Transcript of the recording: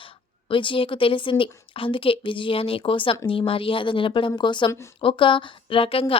విజయకు తెలిసింది. అందుకే విజయ నీ కోసం, నీ మర్యాద నిలపడం కోసం ఒక రకంగా.